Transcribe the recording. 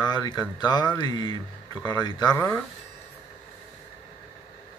Y cantar y tocar la guitarra.